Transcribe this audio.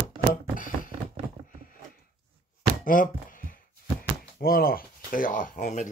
Hop. Hop. Voilà, ça ira. On met de